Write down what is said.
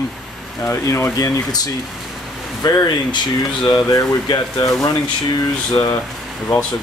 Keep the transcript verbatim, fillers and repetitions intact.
Uh, you know, again, you can see varying shoes uh, there. We've got uh, running shoes. Uh, we've also